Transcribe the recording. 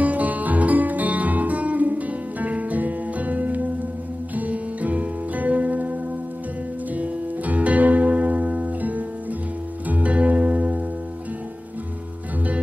(no speech)